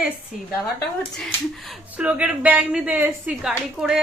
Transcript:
এসছি, ব্যাপারটা হচ্ছে শ্লোকের ব্যাগ নিতে এসছি গাড়ি করে।